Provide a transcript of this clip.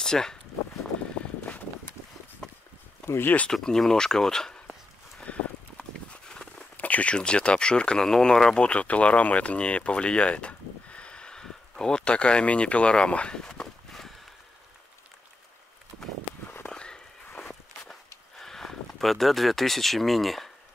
Ну, есть тут немножко вот, чуть-чуть где-то обширкано, но на работу пилорамы это не повлияет. Вот такая мини-пилорама. ПД 2000 мини.